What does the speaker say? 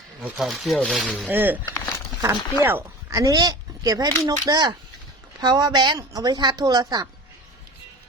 มะขามเปรี้ยวได้ดี เออ มะขามเปรี้ยว อันนี้เก็บให้พี่นกเด้อ power bank เอาไว้ชาร์จโทรศัพท์